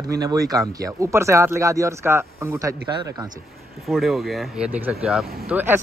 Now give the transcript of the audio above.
आदमी ने वही काम किया, ऊपर से हाथ लगा दिया और इसका अंगूठा दिखा रहा कहाँ से फोड़े हो गए हैं, ये देख सकते हो आप। तो ऐसे।